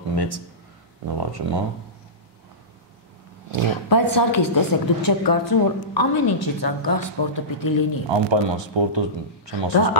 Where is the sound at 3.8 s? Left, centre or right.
Left.